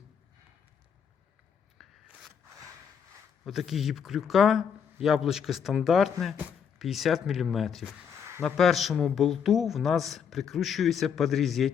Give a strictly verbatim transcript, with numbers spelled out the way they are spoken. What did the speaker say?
Отакий гіб крюка, яблучко стандартне, п'ятдесят міліметрів. На першому болту в нас прикручується подрізетник.